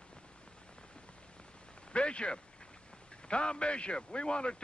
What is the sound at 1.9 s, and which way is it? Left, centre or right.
A man's voice, left.